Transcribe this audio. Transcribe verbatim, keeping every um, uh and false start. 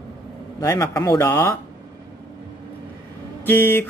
Đấy, mặt phẳng màu đỏ. Chi.